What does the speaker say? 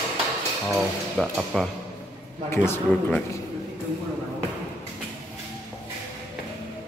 How the upper case look like.